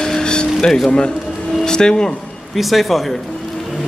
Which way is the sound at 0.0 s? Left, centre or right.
Centre.